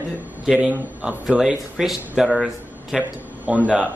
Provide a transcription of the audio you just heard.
Getting a fillet fish that are kept on the